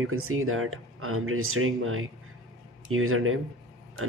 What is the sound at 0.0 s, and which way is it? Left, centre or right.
Speech, right.